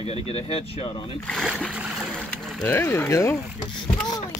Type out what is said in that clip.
I gotta get a headshot on him. There you go.